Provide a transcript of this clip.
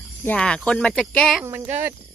อย่าคนมันจะแกล้งมันก็